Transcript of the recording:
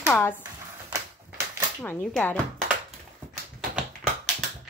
Paws. Come on, you got it.